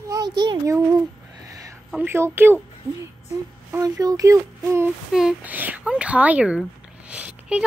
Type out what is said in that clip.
I hear you. I'm so cute. I'm so cute. I'm tired. Hey.